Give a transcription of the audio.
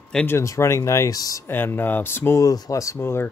Engine's running nice and smooth, a lot smoother.